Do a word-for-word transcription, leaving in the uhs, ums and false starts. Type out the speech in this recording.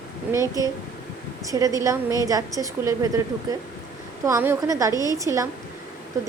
মেয়েকে ছেড়ে দিলাম, মেয়ে যাচ্ছে স্কুলের ভেতরে ঢুকে। তো আমি ওখানে দাঁড়িয়েই ছিলাম। তো।